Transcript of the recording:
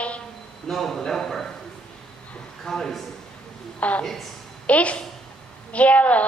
No, the leopard. What color is it? It's It's yellow.